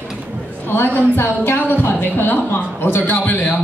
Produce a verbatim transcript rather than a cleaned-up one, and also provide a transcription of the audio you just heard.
好啦，咁就交個台俾佢啦，好嘛？我就交俾你啊。